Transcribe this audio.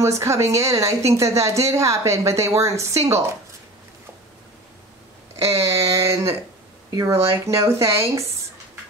Was coming in, and I think that that did happen, but they weren't single. And you were like, no thanks.